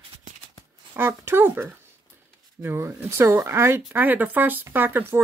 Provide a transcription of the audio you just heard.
October. You know, and so I had to fuss back and forth.